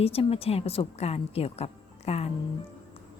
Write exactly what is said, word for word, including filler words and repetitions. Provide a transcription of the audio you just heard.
นี้จะมาแชร์ประสบการณ์เกี่ยวกับการ